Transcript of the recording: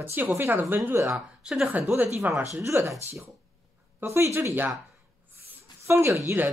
气候非常的温润啊，甚至很多的地方啊是热带气候。所以这里呀，风景宜人。